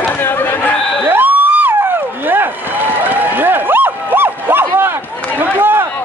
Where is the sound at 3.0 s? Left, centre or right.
Right.